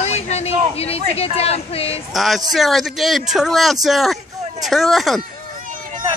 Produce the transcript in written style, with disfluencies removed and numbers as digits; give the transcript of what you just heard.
Honey, you need to get down, please. Sarah, the game. Turn around, Sarah. Turn around.